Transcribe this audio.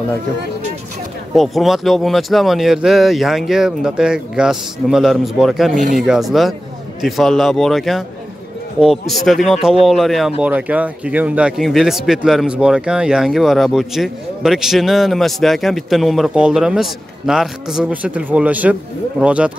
Alaykum. Xo'p, hurmatli obunachilar, mana yerda yangi bundaqa gaz nimalarimiz bor ekan, mini gazlar, tefallar bor ekan. Xo'p, isitadigan tovoqlari ham bor ekan. Keyin undan keyin velosipedlarimiz bor ekan, yangi va рабочий. Bir kishini nimasida ekan, bitta nomer qoldiramiz. Narxi qiziq bo'lsa telefonlashib murojaat.